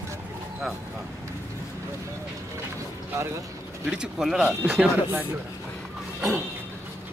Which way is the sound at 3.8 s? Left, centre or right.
Centre.